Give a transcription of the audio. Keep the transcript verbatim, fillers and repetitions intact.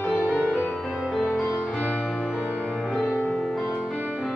(no speech)